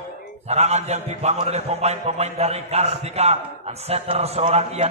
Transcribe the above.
Serangan yang dibangun oleh pemain-pemain dari Kartika dan setter seorang Ian.